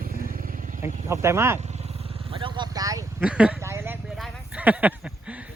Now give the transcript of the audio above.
ขอบใจมาก ไม่ต้องขอบใจ ขอบใจแลกเบียร์ได้ไหม?